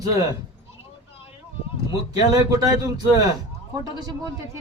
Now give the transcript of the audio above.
मुख्यालय कुठं आहे तुमचं? खोटं कसे बोलते?